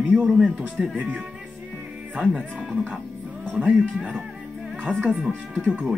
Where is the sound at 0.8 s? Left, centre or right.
Right.